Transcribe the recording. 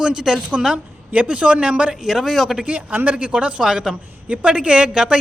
గురించి తెలుసుకుందాం. Episode number 21కి అందరికీ కూడా స్వాగతం. ఇప్పటికే గత